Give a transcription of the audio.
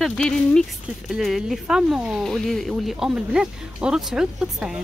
دايرين mixte les femmes و les hommes البنات، اورو 99.